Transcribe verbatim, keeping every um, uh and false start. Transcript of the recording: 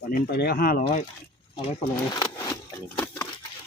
ปลานิลไปแล้วห้าร้อยห้าร้อยกิโล ปลานิล